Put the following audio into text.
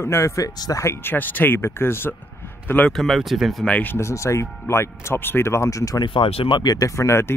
Don't know if it's the HST because the locomotive information doesn't say like top speed of 125, so it might be a different.